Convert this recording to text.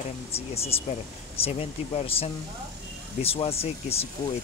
RMGSS पर 70% विश्वास है किसी को।